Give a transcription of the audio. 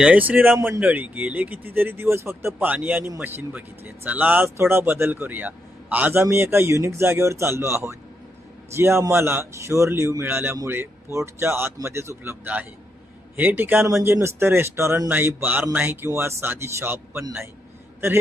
जय श्रीराम मंडळी. गेले कितीतरी दिवस फक्त पाणी आणि मशीन बघितले. चला, आज थोडा बदल करूया. आज आम्ही एका युनिक जागेवर चाललो आहोत, जी आम्हाला शोर लीव्ह मिळाल्यामुळे पोर्टच्या आतमध्येच उपलब्ध आहे. हे ठिकाण म्हणजे नुसतं रेस्टॉरंट नाही, बार नाही किंवा साधी शॉप पण नाही, तर हे.